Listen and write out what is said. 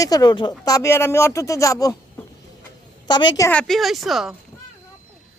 করে ওঠো। তাবি আর আমি অটোতে যাব। তাবিয়া কি হ্যাপি হয়েছো?